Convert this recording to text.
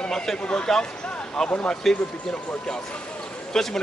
One of my favorite workouts, one of my favorite beginner workouts, especially when